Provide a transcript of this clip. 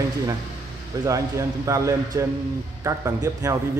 Anh chị này, bây giờ anh chị em chúng ta lên trên các tầng tiếp theo.